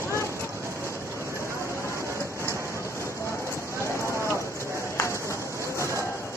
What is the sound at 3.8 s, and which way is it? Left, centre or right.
Run, left.